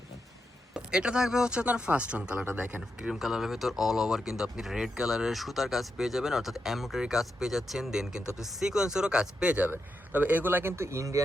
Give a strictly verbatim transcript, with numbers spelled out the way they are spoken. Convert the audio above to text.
এটা থাকবে হচ্ছে আপনার ফার্স্ট ওয়ান কালারটা। দেখেন, ক্রিম কালারের ভেতর অল ওভার কিন্তু আপনি রেড কালারের সুতার কাজ পেয়ে যাবেন, অর্থাৎ এমব্রয়ডারি কাজ পেয়ে যাচ্ছেন। দেন কিন্তু আপনি সিকোয়েন্সেরও কাজ পেয়ে যাবেন। তবে এগুলা কিন্তু ইন্ডিয়ান।